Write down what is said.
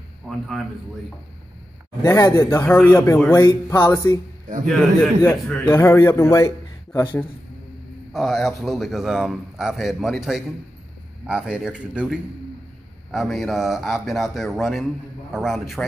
On time is late. They had the hurry up and wait policy. Yeah, that's very The hurry up and wait. Concussions. Absolutely, because I've had money taken. I've had extra duty. I mean, I've been out there running around the track.